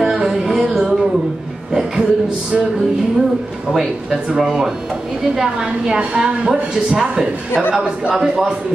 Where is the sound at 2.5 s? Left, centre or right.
Centre.